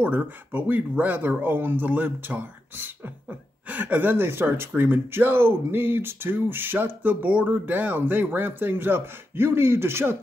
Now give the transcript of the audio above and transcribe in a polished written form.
Border, but we'd rather own the libtards. And then they start screaming, Joe needs to shut the border down. They ramp things up. You need to shut